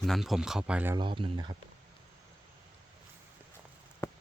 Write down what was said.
นั้นผมเข้าไปแล้วรอบหนึ่งนะครับ